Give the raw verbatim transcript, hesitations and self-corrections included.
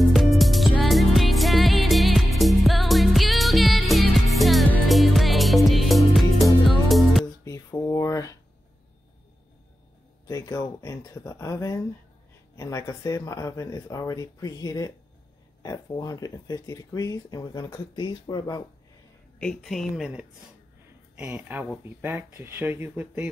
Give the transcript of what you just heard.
Try to maintain it, but when you get here, it's suddenly wasted. Okay, so these are the Oh. pizzas before they go into the oven. And like I said, my oven is already preheated at four hundred and fifty degrees, and we're gonna cook these for about eighteen minutes. And I will be back to show you what they